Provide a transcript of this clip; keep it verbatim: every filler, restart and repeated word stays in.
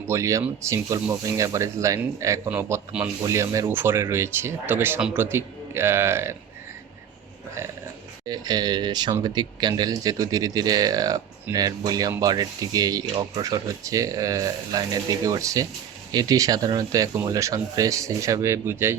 Volume simple moving average line এখনও বর্তমান ভলিউমের উপরে রয়েছে। তবে সাম্প্রতিক সাম্প্রতিক ক্যান্ডেল যেহেতু ধীরে ধীরে আপনার ভলিউম বারের দিকেই অগ্রসর হচ্ছে, লাইনের দিকে উঠছে, এটি সাধারণত অ্যাকুমুলেশন প্রেস হিসাবে বোঝায়।